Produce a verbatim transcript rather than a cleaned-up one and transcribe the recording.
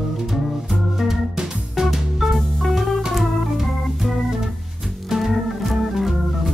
(no speech)